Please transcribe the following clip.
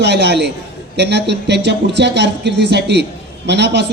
व्हायला आले. त्यांना त्यांच्या पुढच्या कारकिर्दीसाठी मनापासून.